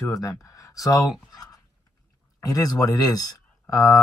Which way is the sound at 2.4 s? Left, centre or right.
Left.